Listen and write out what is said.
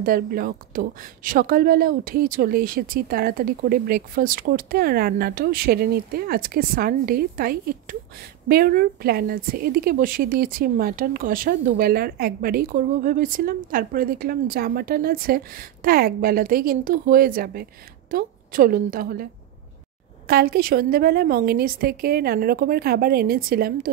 Blog. তো সকালবেলা উঠেই চলে এসেছি তাড়াতাড়ি করে ব্রেকফাস্ট করতে আর রান্নাটাও সেরে নিতে। আজকে সানডে, তাই একটু বেরোনোর প্ল্যান আছে। এদিকে বসিয়ে দিয়েছি মাটন কষা, দুবেলার একবারেই করবো ভেবেছিলাম, তারপরে দেখলাম যা মাটন আছে তা একবেলাতেই কিন্তু হয়ে যাবে। তো চলুন তাহলে। কালকে সন্ধেবেলা মঙ্গিনিস থেকে নানা রকমের খাবার এনেছিলাম, তো।